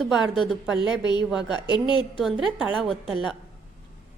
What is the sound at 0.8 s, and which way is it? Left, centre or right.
Speech, centre.